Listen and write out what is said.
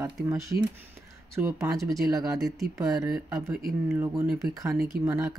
Machine सुबह 5 बजे लगा देती, पर अब इन लोगों ने भी खाने की मना।